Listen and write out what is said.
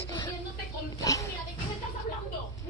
Viéndote con Tania, ¿de qué me estás hablando?